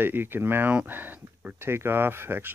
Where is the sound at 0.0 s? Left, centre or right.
Right.